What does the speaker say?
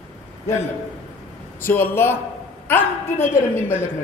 የለም። ሲወላህ አንድ ነገር የሚመለክ።